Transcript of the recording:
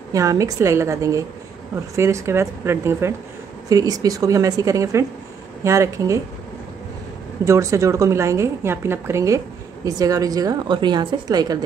यहाँ हम एक सिलाई लगा देंगे और फिर इसके बाद पलट देंगे फ्रेंड। फिर इस पीस को भी हम ऐसे ही करेंगे फ्रेंड, यहाँ रखेंगे, जोड़ से जोड़ को मिलाएंगे, यहाँ पिन अप करेंगे इस जगह और इस जगह, और फिर यहाँ से सिलाई कर देंगे।